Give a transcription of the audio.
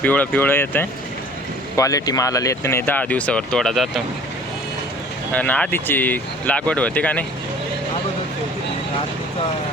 पिवळं पिवळं येत आहे. क्वालिटी मालाला येत नाही. 10 दिवसावर तोडा जातो. आणि आधीची लागवड होते का नाही? अगोदरची होती. आधीचा.